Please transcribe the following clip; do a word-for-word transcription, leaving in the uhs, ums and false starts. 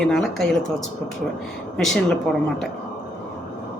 கையில் துவைச்சி போட்டுருவேன், மிஷினில் போட மாட்டேன்.